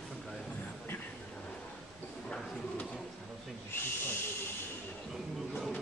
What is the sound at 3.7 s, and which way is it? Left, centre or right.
Hiss, left.